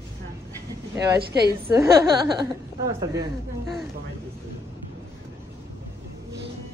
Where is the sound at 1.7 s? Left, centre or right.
Centre.